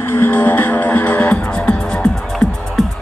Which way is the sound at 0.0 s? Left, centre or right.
Left.